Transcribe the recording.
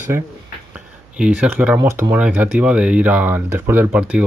Y Sergio Ramos tomó la iniciativa de ir después del partido.